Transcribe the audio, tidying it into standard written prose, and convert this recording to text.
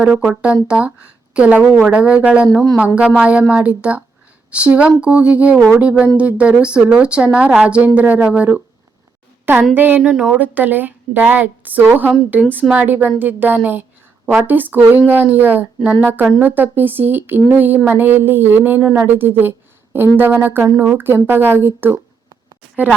ಕೊಟ್ಟಂತ ಕೆಲವು ಒಡವೆಗಳನ್ನು ಮಂಗ ಮಾಯ ಮಾಡಿದ್ದ. ಶಿವಂ ಕೂಗಿಗೆ ಓಡಿ ಬಂದಿದ್ದರು ಸುಲೋಚನಾ ರಾಜೇಂದ್ರರವರು. ತಂದೆಯನ್ನು ನೋಡುತ್ತಲೇ, "ಡ್ಯಾಡ್, ಸೋಹಮ್ ಡ್ರಿಂಕ್ಸ್ ಮಾಡಿ ಬಂದಿದ್ದಾನೆ. What is going on here? ನನ್ನ ಕಣ್ಣು ತಪ್ಪಿಸಿ ಇನ್ನೂ ಈ ಮನೆಯಲ್ಲಿ ಏನೇನು ನಡೆದಿದೆ?" ಎಂದವನ ಕಣ್ಣು ಕೆಂಪಗಾಗಿತ್ತು.